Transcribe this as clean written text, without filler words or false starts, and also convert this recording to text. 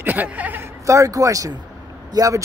Third question. You have a